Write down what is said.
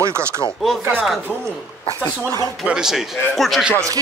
Banho, Cascão. Ô, Cascão, vamos. Tá suando igual um porco. Dá licença. Curtiu o churrasquinho?